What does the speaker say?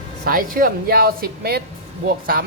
สายเชื่อมยาว 10 เมตร บวก 3